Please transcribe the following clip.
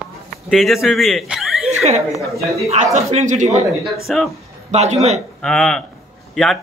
तेजस्वी भी है। आज सब फिल्म सिटी में। सब। बाजू में। हाँ, याद।